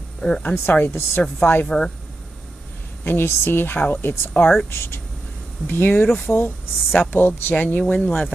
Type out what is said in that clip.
Or I'm sorry, the Survivor. And you see how it's arched. Beautiful, supple, genuine leather.